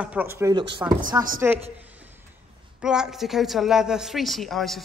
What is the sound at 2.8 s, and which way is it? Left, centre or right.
A woman's voice, centre.